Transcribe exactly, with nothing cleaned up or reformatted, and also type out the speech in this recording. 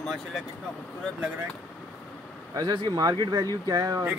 माशाल्लाह कितना खूबसूरत लग रहा है। अच्छा, इसकी मार्केट वैल्यू क्या है? और?